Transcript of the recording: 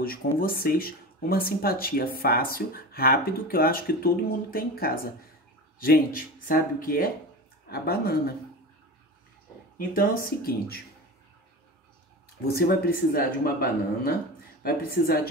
Hoje com vocês uma simpatia fácil, rápido, que eu acho que todo mundo tem em casa. Gente, sabe o que é? A banana. Então é o seguinte, você vai precisar de uma banana, vai precisar de